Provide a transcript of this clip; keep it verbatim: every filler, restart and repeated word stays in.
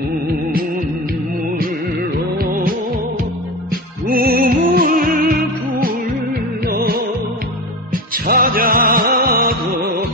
눈물로 꿈을 불러 찾아도.